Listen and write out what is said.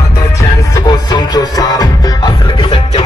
Chance కోసం చూసారు. అసలుకి సత్యం.